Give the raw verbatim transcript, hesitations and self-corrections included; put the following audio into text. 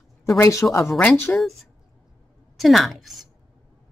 The ratio of wrenches to knives.